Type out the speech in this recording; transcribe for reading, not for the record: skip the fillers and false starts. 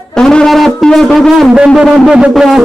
Onorar attiyo sozon, bondhu bandhob.